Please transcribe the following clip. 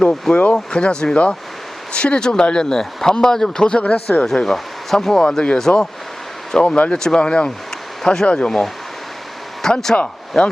없고요. 괜찮습니다. 칠이 좀 날렸네. 반반 좀 도색을 했어요. 저희가 상품화 만들기 위해서 조금 날렸지만 그냥 타셔야죠 뭐. 단차.